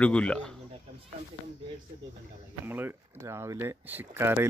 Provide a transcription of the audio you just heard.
ഒഴുകില്ല. നമ്മൾ രാവിലെ ഷിക്കാരയിൽ.